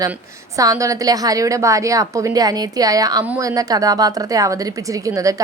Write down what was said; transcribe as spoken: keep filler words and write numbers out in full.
സാന്ത്വനത്തിലെ ഹരിയുടെ ഭാര്യ അപ്പുവിന്റെ അനിയത്തിയായ അമ്മു എന്ന കഥാപാത്രത്തെ അവതരിപ്പിച്ചിരിക്കുന്നത്.